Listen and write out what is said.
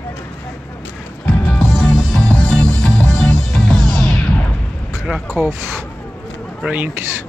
Krakow Rings.